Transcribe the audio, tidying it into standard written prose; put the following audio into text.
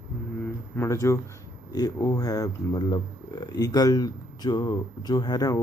मतलब जो ये वो है, मतलब ईगल जो है ना।